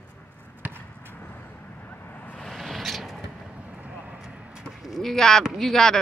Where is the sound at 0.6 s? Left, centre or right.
Right.